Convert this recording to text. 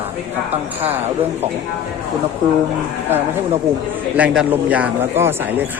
ครับตั้งค่าเรื่องของ อุณหภูมิไม่ใช่อุณหภูมิ แรงดันลมยางแล้วก็สายเรียก